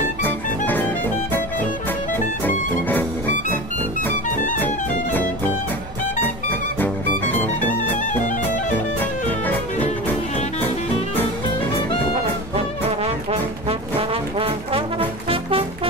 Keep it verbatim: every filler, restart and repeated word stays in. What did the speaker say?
(no speech)